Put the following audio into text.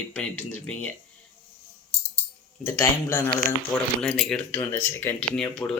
Wait பண்ணிட்டு இருந்திருப்பீங்க. இந்த டைமில் அதனால தாங்க போட முடியல. இன்றைக்கி எடுத்துகிட்டு வந்தேன். சரி, கண்டினியூவாக போடுவேன்.